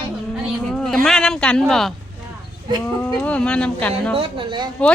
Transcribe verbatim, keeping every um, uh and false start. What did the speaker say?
ก็มานำกันบ่ โอ้มานำกันเนาะ โอ้